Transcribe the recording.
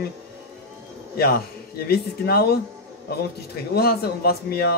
Ja, ihr wisst es genau, warum ich die Strecke hasse und was mir